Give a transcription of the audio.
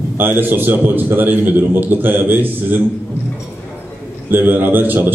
Aile Sosyal Politikalar İl Müdürü Mutlu Kaya Bey sizinle beraber çalıştı.